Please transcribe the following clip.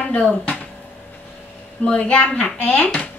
Đường, 10 g hạt é.